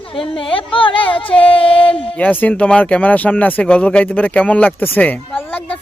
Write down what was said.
প্রেমে পড়েছে। ইয়াসিন, তোমার ক্যামেরার সামনে আজকে গজল গাইতে পেরে কেমন লাগতেছে? ভালো লাগতেছে।